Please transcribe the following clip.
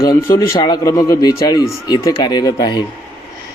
घनसोली शाळा क्रमांक 42 येथे कार्यरत आहे.